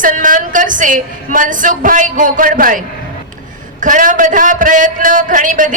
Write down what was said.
સન્માન કરશે મનસુખભાઈ ગોકળભાઈ. ઘણા બધા પ્રયત્ન, ઘણી બધી.